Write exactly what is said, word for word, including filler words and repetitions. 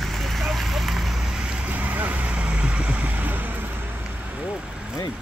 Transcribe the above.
Oh, nee.